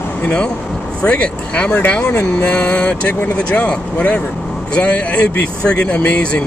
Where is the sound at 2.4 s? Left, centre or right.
Left.